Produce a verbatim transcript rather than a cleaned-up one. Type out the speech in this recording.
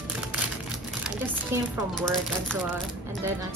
I just came from work and so uh, and then I